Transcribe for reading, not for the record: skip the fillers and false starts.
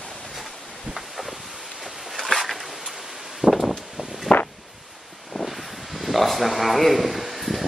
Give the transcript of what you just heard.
Lakas ng hangin.